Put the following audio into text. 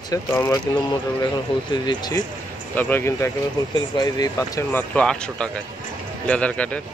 তো আমরা কিন্তু মোটামুটি এখন হোলসেল দিচ্ছি। তো আপনারা কিন্তু একেবারে হোলসেল প্রাইসেই পাচ্ছেন মাত্র 800 টাকায় লেদার কাটের।